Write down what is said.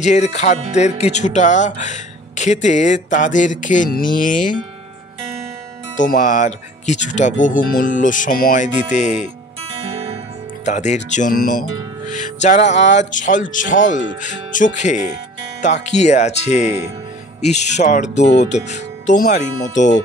নিজের খাদ্যের কিছুটা খেতে তাদেরকে নিয়ে তোমার কিছুটা বহুমূল্য সময় দিতে তাদের জন্য, যারা আজ ছলছল চোখে তাকিয়ে আছে ঈশ্বর দূত তোমারই মতো।